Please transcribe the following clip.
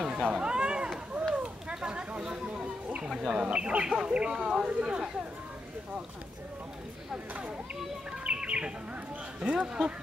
下来了，下来了。哎呀！